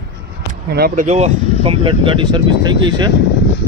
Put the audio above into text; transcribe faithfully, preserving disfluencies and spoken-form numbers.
અને આપણે જોવો, કમ્પ્લીટ ગાડી સર્વિસ થઈ ગઈ છે.